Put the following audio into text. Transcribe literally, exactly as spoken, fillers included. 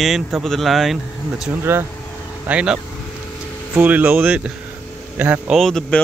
In top of the line, the Tundra lineup, fully loaded. They have all the bells.